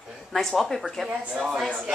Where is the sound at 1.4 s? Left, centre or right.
Centre.